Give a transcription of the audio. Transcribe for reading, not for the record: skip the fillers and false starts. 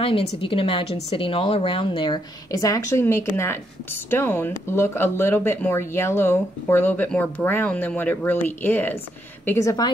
Diamonds, if you can imagine sitting all around there, is actually making that stone look a little bit more yellow or a little bit more brown than what it really is. Because if I